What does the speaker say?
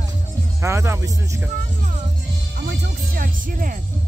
Ha tamam, üstünü çıkar. Ama çok sıcak Şirin.